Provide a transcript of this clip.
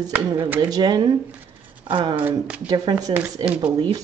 In religion, differences in belief.